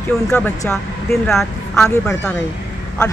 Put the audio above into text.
कि उनका बच्चा दिन रात आगे बढ़ता रहे। और।